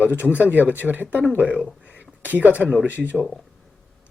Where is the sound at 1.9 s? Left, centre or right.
Right.